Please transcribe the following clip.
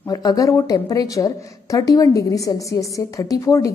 और अगर वो टेम्परेचर 31 डिग्री सेल्सियस से 34 डिग्री।